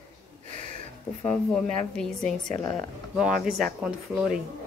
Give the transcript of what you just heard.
Por favor, me avisem se ela vão avisar quando florir.